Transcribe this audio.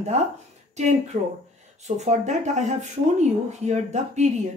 The 10 crore. So for that I have shown you here the period.